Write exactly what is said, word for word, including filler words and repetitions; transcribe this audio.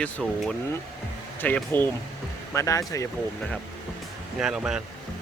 ศูนย์ ชัยภูมิ มาด้าชัยภูมินะครับ งานออกมา